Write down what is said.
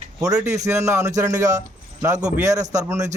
పొడేటి సీనన్న అనుచరునిగా నాకు బీఆర్ఎస్ తరపు నుంచి.